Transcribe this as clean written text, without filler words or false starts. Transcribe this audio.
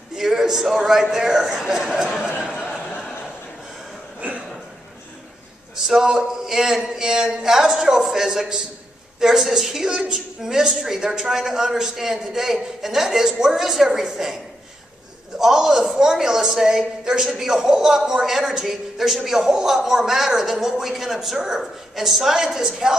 You're so right there. So in astrophysics, there's this huge mystery they're trying to understand today, and that is, where is everything? All of the formulas say there should be a whole lot more energy, there should be a whole lot more matter than what we can observe. And scientists calculate